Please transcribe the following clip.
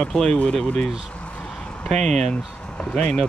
I play with it with these pans, because ain't nothing.